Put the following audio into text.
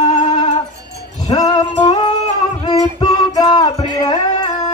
Chamo Vitor Gabriel.